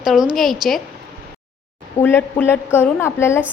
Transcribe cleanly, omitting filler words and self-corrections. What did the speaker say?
तळून घ्यायचे. उलट पुलट करून आपल्याला.